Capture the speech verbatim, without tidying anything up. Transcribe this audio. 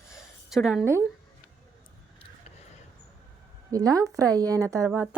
చూడండి, ఇలా ఫ్రై అయిన తర్వాత.